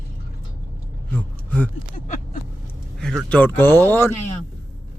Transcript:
ให้รถจอดก่อน ไงอ่ะ